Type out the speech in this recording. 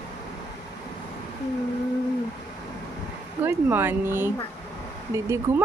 Good morning. দিদি ঘুমা।